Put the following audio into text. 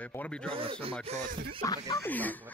I want to be driving a semi-truck.